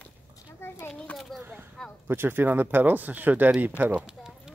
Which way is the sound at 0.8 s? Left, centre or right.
Left.